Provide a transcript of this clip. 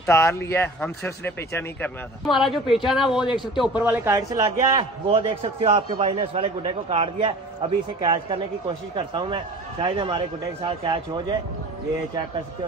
उतार लिया है, हमसे उसने पेचा नहीं करना था। हमारा जो पेचा ना वो देख सकते हो ऊपर वाले काइट से लग गया है, वो देख सकते हो आपके भाई ने इस वाले गुड्डे को काट दिया है। अभी इसे कैच करने की कोशिश करता हूँ मैं, शायद हमारे गुड्डे के साथ कैच हो जाए। ये चेक कर सकते हो।